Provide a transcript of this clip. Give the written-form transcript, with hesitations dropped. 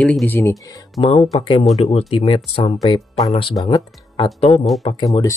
Pilih di sini, mau pakai mode ultimate sampai panas banget atau mau pakai mode.